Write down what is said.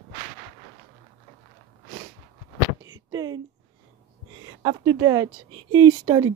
Then, after that, he started.